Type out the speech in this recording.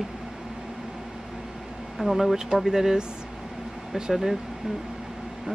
I don't know which Barbie that is. Wish I did.